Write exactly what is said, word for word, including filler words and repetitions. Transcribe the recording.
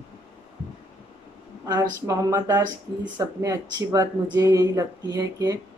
अर्श मोहम्मद अर्श की सब में अच्छी बात मुझे यही लगती है कि।